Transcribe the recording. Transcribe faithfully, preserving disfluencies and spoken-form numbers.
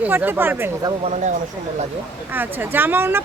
করতে পারবেন। হিজাবও বানালে অনেক সুন্দর লাগে। আচ্ছা, জামা ওড়না।